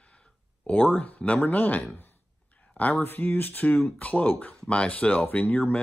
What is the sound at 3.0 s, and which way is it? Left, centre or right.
Speech, left.